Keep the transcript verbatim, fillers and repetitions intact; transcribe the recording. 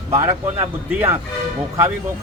બાળકોના બુદ્ધિઆંક ગોખાવી.